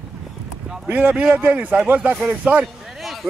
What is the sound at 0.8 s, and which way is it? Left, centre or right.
A man's voice, right.